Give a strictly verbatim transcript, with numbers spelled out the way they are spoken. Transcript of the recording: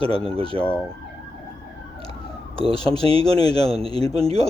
라는 거죠. 그 삼성 이건희 회장은 일본 유학.